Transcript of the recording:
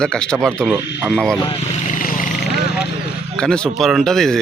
కష్టపడుతున్నారు అన్న వాళ్ళు, కానీ సూపర్ ఉంటుంది.